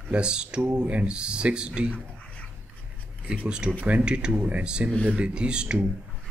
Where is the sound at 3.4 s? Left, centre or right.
Centre.